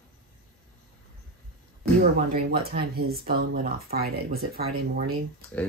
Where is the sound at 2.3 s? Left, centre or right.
Right.